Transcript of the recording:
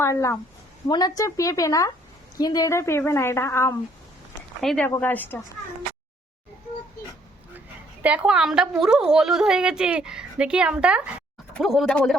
পারলাম। মনে হচ্ছে পেঁপে না, কিন্তু এটা পেঁপে না, এটা আম। এই দেখো গাছটা, দেখো আমটা পুরো হলুদ হয়ে গেছে। দেখি আমটা পুরো হলুদ, দেখো হলুদ।